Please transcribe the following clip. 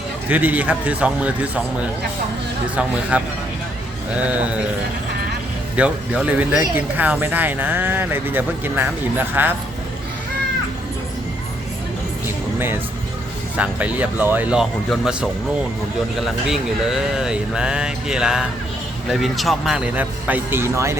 ถือดีๆครับ ถือสองมือ ถือสองมือ จับสองมือ ถือสองมือครับ เออ เดี๋ยวเลวินได้กินข้าวไม่ได้นะเลวินอย่าเพิ่งกินน้ำอิ่มนะครับ นี่คุณแม่สั่งไปเรียบร้อย รอหุ่นยนต์มาส่งนู่น หุ่นยนต์กำลังวิ่งอยู่เลย เห็นไหมพี่ละเลวินชอบมากเลยนะ ไปตีน้อย